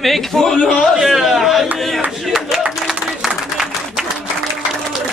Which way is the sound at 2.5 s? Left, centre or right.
Centre.